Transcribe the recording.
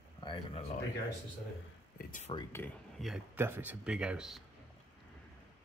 I ain't gonna lie. It's a big house, isn't it? It's freaky. Yeah, definitely it's a big house.